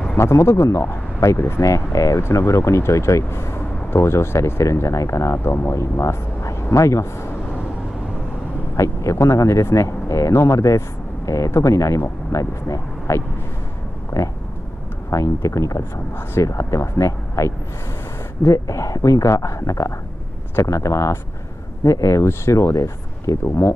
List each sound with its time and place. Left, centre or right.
0.2 s speech: left
8.7 s speech: left